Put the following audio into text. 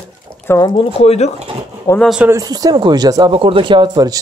Tamam, bunu koyduk. Ondan sonra üst üste mi koyacağız? Aa, bak orada kağıt var içinde.